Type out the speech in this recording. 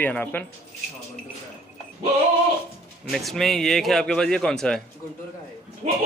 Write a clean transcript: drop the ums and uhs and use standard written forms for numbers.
है ना आपका? हाँ, गुंटूर का है। नेक्स्ट में ये क्या आपके पास, ये कौन सा है? गुंटूर का है।